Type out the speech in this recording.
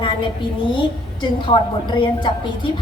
งานในปีนี้จึงถอดบทเรียนจากปีที่